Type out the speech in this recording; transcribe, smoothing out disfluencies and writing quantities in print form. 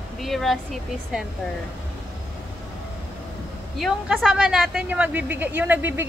Deira City Center. Yung kasama natin, yung nagbibigay.